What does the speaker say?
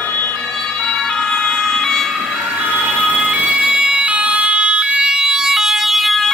(no speech)